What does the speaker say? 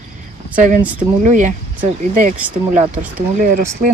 Це він стимулює, це йде як стимулятор, стимулює рослину.